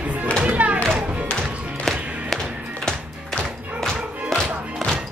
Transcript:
Стріляє!